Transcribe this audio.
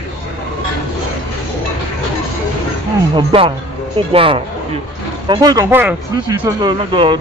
嗯，很棒，过关啊！赶快赶快，实习生的那个。